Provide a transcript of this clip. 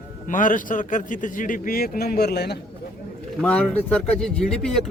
महाराष्ट्र सरकारची तर GDP एक नंबरला आहे ना. महाराष्ट्र सरकारची GDP एक.